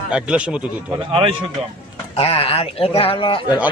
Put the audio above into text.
এক গ্লাসের মতো দুধ ধরে। 250 গ্রাম। হ্যাঁ, আর এটা হলো।